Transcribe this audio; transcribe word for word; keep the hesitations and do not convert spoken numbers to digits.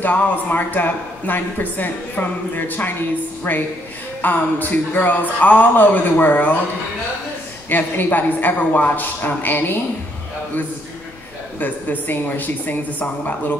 Dolls marked up ninety percent from their Chinese rate um, to girls all over the world. Yeah, if anybody's ever watched um, Annie, it was the, the scene where she sings the song about little